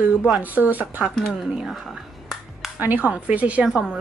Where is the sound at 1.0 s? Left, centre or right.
Centre.